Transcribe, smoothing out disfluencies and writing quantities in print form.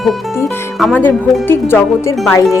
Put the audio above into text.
ভক্তি আমাদের ভৌতিক জগতের বাইরে।